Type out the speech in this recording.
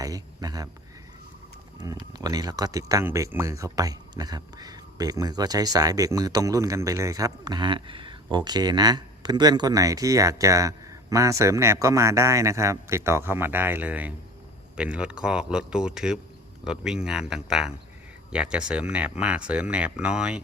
นะครับ วันนี้เราก็ติดตั้งเบรกมือเข้าไปนะครับ เบรกมือก็ใช้สายเบรกมือตรงรุ่นกันไปเลยครับนะฮะโอเคนะ เพื่อนๆคนไหนที่อยากจะมาเสริมแหนบก็มาได้นะครับ ติดต่อเข้ามาได้เลย เป็นรถคอกรถตู้ทึบรถวิ่งงานต่างๆ อยากจะเสริมแหนบมากเสริมแหนบน้อย